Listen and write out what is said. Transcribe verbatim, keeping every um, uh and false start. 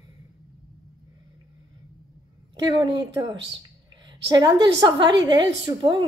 ¡Qué bonitos! Serán del safari de él, supongo.